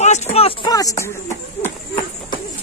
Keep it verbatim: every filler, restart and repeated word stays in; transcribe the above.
Fast, fast, fast.